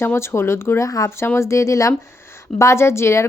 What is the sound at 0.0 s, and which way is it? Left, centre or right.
Speech, left.